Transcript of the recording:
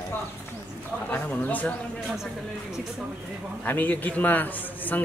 आराम हुनुहुन्छ? ठिक छ। हामी यो गीतमा सँगै।